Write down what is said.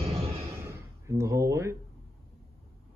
In the hallway.